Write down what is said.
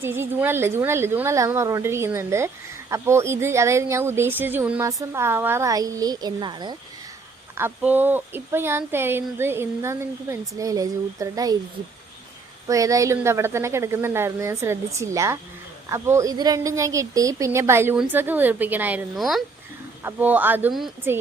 ചേച്ചി ജൂണല്ല ജൂണല്ല ജൂണല്ല എന്ന് പറഞ്ഞുകൊണ്ടിരിക്കുന്നുണ്ട്. അപ്പോൾ ഇത് അതായത് ഞാൻ ഉദ്ദേശിച്ചത് ജൂൺ മാസം ആവാറായില്ലേ എന്നാണ്. അപ്പോൾ ഇപ്പം ഞാൻ തിരയുന്നത് എന്താണെന്ന് എനിക്ക് മനസ്സിലായില്ല, ജൂട്ട് ത്രെഡായിരിക്കും. അപ്പോൾ ഏതായാലും ഇത് അവിടെ തന്നെ കിടക്കുന്നുണ്ടായിരുന്നു, ഞാൻ ശ്രദ്ധിച്ചില്ല. അപ്പോൾ ഇത് രണ്ടും ഞാൻ കെട്ടി. പിന്നെ ബലൂൺസൊക്കെ വീർപ്പിക്കണമായിരുന്നു, അപ്പോൾ അതും.